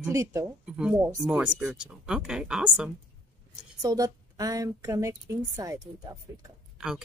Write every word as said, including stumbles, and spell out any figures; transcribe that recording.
Little more spiritual. More spiritual. Okay, awesome. So that I am connect inside with Africa. Okay.